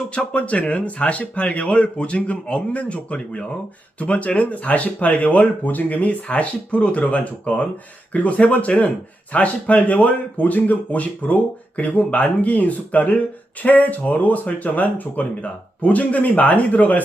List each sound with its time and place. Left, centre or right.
0.3 s speech: left